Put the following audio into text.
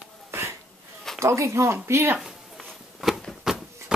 Go get on, beat him.